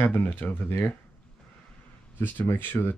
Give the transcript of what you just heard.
Cabinet over there, just to make sure that